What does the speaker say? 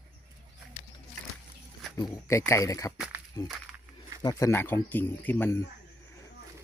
ดูใกล้ๆนะครับ ลักษณะของกิ่งที่มัน